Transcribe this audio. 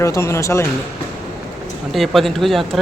29 నిమిషాలు అయింది. అంటే ఏ 10ంటికి చేస్తారు.